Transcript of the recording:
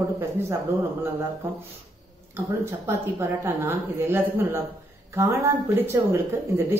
போட்டு பிசைஞ்சு சாப்பிடவும் ரொம்ப நல்லா இருக்கும். அப்புறம் சப்பாத்தி, பரோட்டா, நான் இது எல்லாத்துக்குமே நல்லா இருக்கும். காளான் பிடிச்சவங்களுக்கு இந்த டிஷ்.